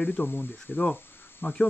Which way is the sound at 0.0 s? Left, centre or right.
Left.